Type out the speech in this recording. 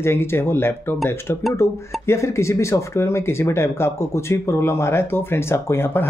जाएंगी, चाहे वो लैपटॉप, डेस्कटॉप, यूट्यूब या फिर किसी भी सॉफ्टवेयर में किसी भी टाइप का आपको कुछ भी प्रॉब्लम आ रहा है तो फ्रेंड्स आपको यहाँ पर।